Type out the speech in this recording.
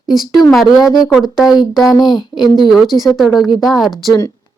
ಇಷ್ಟು ಮರ್ಯಾದೆ ಕೊಡ್ತಾ ಇದ್ದಾನೆ ಎಂದು ಯೋಚಿಸತೊಡಗಿದ ಅರ್ಜುನ್.